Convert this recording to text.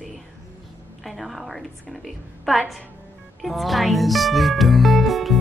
I know how hard it's gonna be, but it's fine. Honestly don't.